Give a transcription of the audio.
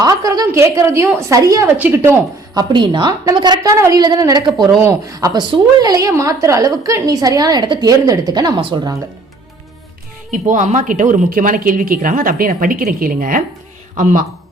பார்க்கறதும் கேட்கறதையும் சரியா வச்சுக்கிட்டோம் அப்படின்னா நம்ம கரெக்டான வழியில தானே நடக்க போறோம். அப்ப சூழ்நிலையை மாத்துற அளவுக்கு நீ சரியான இடத்தை தேர்ந்தெடுத்துக்க நம்ம சொல்றாங்க. இப்போ அம்மா கிட்ட ஒரு முக்கியமான கேள்வி கேட்கறாங்க, அதை அப்படியே நான் படிக்கிறேன் கேளுங்க. அம்மா.